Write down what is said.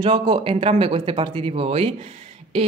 Gioco entrambe queste parti di voi.